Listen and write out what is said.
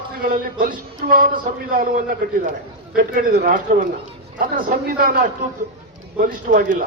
ರಾಷ್ಟ್ರಗಳಲ್ಲಿ ಬಲಿಷ್ಠವಾದ ಸಂವಿಧಾನವನ್ನ ಕಟ್ಟಿದ್ದಾರೆ, ಕಟ್ಕೊಂಡಿದ್ದಾರೆ ರಾಷ್ಟ್ರವನ್ನ. ಆದ್ರೆ ಸಂವಿಧಾನ ಅಷ್ಟು ಬಲಿಷ್ಠವಾಗಿಲ್ಲ.